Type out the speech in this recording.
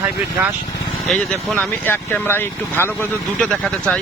Hybrid ঘাস। এই যে দেখুন, আমি এক ক্যামেরায় একটু ভালো করে দুটো দেখাতে চাই।